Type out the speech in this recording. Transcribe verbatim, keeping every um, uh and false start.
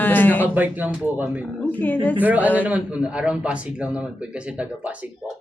Tapos nakabike lang po kami. Okay, that's good. Pero ano naman po, no, around Pasig lang naman po kasi taga Pasig po ako.